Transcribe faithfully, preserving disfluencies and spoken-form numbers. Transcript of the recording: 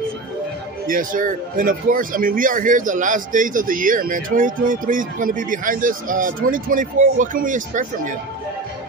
So, you know. Yes, sir. And of course, I mean, we are here the last days of the year, man. twenty twenty-three is gonna be behind us. Uh, twenty twenty-four, what can we expect from you?